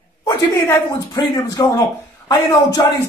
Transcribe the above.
What do you mean everyone's premium is going up? I know Johnny's